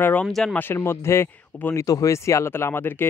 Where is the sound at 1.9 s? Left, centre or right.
Left.